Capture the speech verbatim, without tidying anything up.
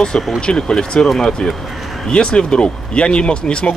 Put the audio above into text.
Получили квалифицированный ответ. Если вдруг я не, не смогу